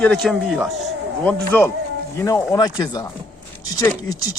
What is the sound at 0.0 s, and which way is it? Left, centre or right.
A man's voice, centre.